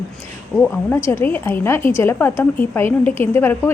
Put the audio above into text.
ఓ అవునా చెర్రీ, అయినా ఈ జలపాతం ఈ పైనుండి కింది వరకు.